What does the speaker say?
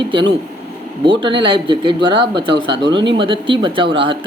તેનું બોટ અને life jacket દ્વારા બચાવ સાધનોની મદદથી બચાવ રાહત.